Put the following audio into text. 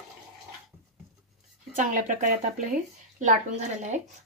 चांगल्या प्रकारे आता आपलं हे लाटून झालेलं आहे.